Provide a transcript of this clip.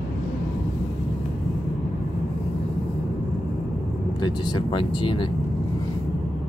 Вот эти серпантины.